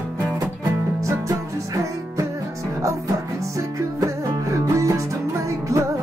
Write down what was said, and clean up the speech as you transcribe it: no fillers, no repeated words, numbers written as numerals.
So don't just hate this, I'm fucking sick of it. We used to make love.